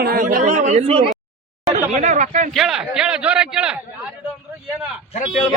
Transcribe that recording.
ಕೇಳ ಕೇಳ, ಜೋರಾಗಿ ಕೇಳ.